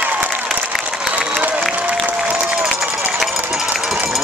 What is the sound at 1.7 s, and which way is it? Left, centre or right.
Applause, right.